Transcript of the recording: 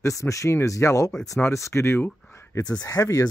This machine is yellow. It's not a Ski-Doo. It's as heavy as